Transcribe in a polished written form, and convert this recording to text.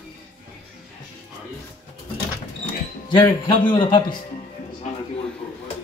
Jerry, help me with the puppies.